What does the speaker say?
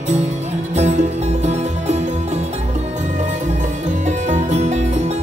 (no speech)